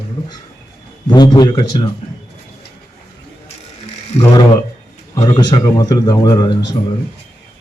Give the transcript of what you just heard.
భూమి పూజకు వచ్చిన గౌరవ ఆరోగ్య శాఖ మంత్రులు దామోదర రాజనరసింహ గారు.